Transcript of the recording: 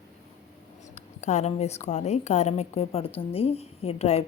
కారం వేసుకోవాలి. కారం ఎక్కువే పడుతుంది. ఈ డ్రై.